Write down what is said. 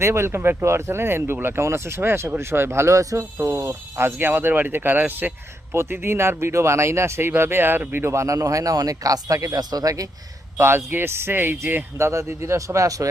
Welcome back to our channel NB blog. কেমন আছো সবাই? আশা করি সবাই ভালো আছো। তো আজকে আমাদের বাড়িতে কারা এসছে, প্রতিদিন আর ভিডিও বানাই না সেইভাবে, আর ভিডিও বানানো হয় না, অনেক কাজ থাকে, ব্যস্ত থাকি। তো আজকে এসছে এই যে দাদা দিদিরা সবাই আসো।